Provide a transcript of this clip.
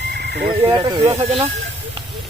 এ একটা সুরাস আছে না?